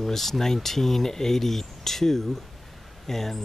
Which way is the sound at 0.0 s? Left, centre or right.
Centre.